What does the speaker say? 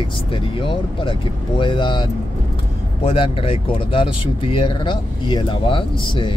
Exterior para que puedan recordar su tierra y el avance.